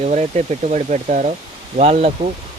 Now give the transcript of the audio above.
ఎవరైతే పెట్టుబడి పెడతారో వాళ్లకు.